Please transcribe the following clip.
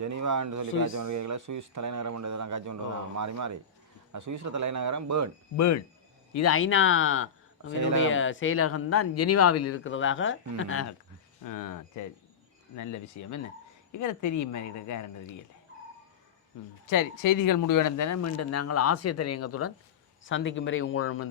ஜெனீவான்னு சொல்லி காய்ச்சி கொண்டு சுவிஸ் தலைநகரம் இதெல்லாம் காய்ச்சி கொண்டு வந்தாங்க மாறி மாறி. சுவிஸ் தலைநகரம் பேர்ன். பேர்ன். இது ஐநா செயலகம்தான் ஜெனீவாவில் இருக்கிறதாக. சரி, நல்ல விஷயம். என்ன இவரை தெரியும் மாதிரி இருக்காருன்னு தெரியல. சரி, செய்திகள் முடிவடைந்தன. மீண்டும் நாங்கள் ஆசிய தலையங்கத்துடன் சந்திக்கும் வரை உங்களிடம்.